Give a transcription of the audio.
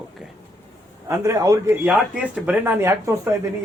Okay, ಅಂದ್ರೆ ಅವ್ರಿಗೆ ಯಾವ ಟೇಸ್ಟ್ ಬರೀ ನಾನು ಯಾಕೆ ತೋರಿಸ್ತಾ ಇದ್ದೀನಿ.